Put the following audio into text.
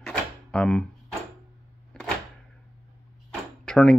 I'm turning